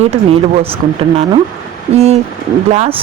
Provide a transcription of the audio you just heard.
Litre నీళ్ళు పోసుకుంటున్నాను. ఈ glass.